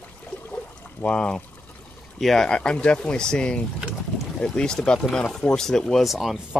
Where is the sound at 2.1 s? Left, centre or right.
Centre.